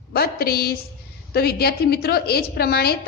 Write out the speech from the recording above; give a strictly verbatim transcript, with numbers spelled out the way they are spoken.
બત્રીસ. તો વિદ્યાર્થી મિત્રો, એ જ પ્રમાણે.